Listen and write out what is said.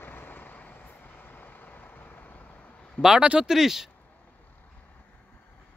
12:36।